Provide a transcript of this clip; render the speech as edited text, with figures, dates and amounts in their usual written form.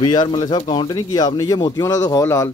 यार मलिक साहब काउंट नहीं किया आपने, ये मोतियों वाला तो खाओ लाल।